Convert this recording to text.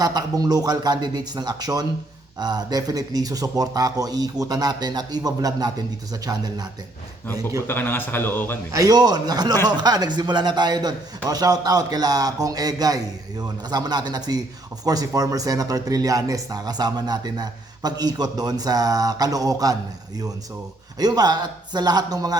Tatakbong local candidates ng Aksyon, definitely susuporta ako, iikutan natin at i-vlog natin dito sa channel natin. Thank you. Pupunta ka na nga sa Caloocan eh. Ayun, nakaloka. Nagsimula na tayo doon. O, shout out kila Kong Egay. Ayun, nakasama natin at si, of course, si former Senator Trillanes, nakasama natin na pag-ikot doon sa Caloocan. Ayun, so, ayun pa, at sa lahat ng mga